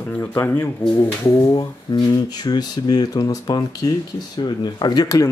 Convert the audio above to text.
Не утомил? Ого, ничего себе, это у нас панкейки сегодня. А где